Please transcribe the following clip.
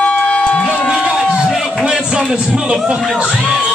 Yo, we got Jake Lentz on this motherfucking shit.